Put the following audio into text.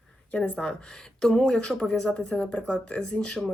Я не знаю. Тому, якщо пов'язати це, наприклад, з іншими.